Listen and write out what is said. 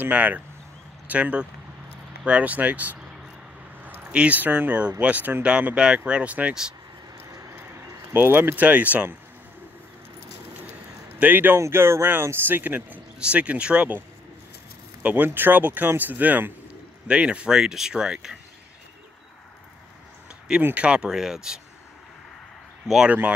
Matter. Timber, rattlesnakes, eastern or western diamondback rattlesnakes. Well, let me tell you something. They don't go around seeking trouble. But when trouble comes to them, they ain't afraid to strike. Even copperheads, water moccasins.